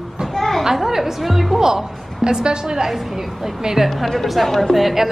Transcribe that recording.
I thought it was really cool, especially the ice cave, made it 100% worth it. And